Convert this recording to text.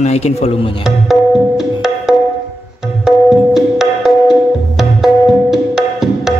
Naikin volumenya.